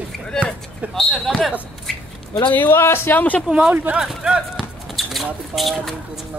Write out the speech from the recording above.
Walang iwas. Yaman mo siya pumaul pa. Hindi natin pa ano yung.